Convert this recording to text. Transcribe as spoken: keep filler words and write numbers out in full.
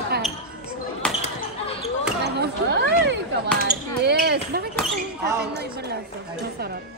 Ay, kamatis. Bakit kasi yung sa atin no iba lasa? Masarap.